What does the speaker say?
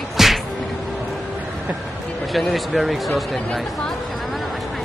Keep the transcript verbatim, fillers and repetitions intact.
Ocean is very exhausted, guys. Bathroom. I wanna wash my